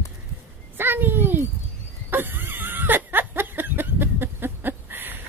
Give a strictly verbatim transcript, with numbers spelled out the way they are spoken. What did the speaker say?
Sunny!